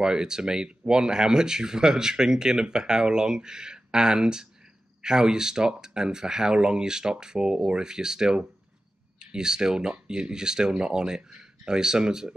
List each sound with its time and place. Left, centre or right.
0.0 s speech: centre